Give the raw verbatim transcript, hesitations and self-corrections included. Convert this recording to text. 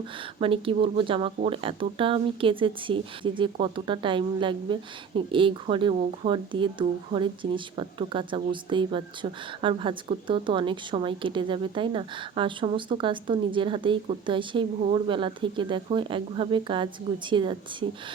মানে কি বলবো, জামা কাপড় এতটা আমি কেচেছি যে কতটা টাইম লাগবে এই ঘরে ও ঘর দিয়ে দু ঘরের জিনিসপত্র কাচা, বুঝতেই পারছো। আর ভাঁজ করতেও তো অনেক সময় কেটে যাবে, তাই না? আর সমস্ত কাজ তো নিজের হাতেই করতে হয়। সেই ভোরবেলা থেকে দেখো একভাবে কাজ গুছিয়ে যাচ্ছি।